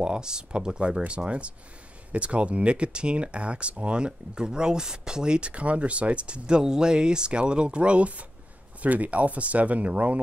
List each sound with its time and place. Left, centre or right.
0.0 s speech: centre